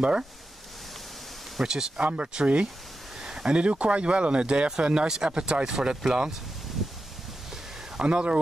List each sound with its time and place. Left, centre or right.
1.6 s speech: centre
2.0 s speech: right
3.2 s a sound: centre
3.5 s speech: right
8.0 s speech: right